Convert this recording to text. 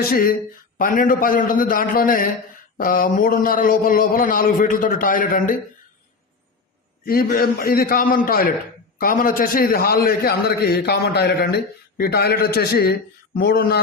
వచ్చేసి 12-10 ఉంటుంది. దాంట్లోనే 3.5 లోపల లోపల 4 ఫీట్లతో టాయిలెట్ అండి. ఇది common toilet. Common వచ్చేసి ఇది హాల్లోకి అందరికీ కామన్ టాయిలెట్ అండి. ఈ టాయిలెట్ వచ్చేసి 3.5.